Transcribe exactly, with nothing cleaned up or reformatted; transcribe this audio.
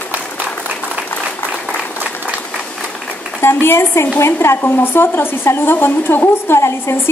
También se encuentra con nosotros y saludo con mucho gusto a la licenciada.